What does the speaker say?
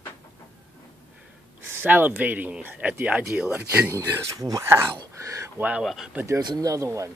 Salivating at the idea of getting this. Wow. Wow, wow. But there's another one.